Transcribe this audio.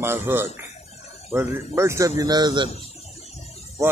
My hook. But most of you know that.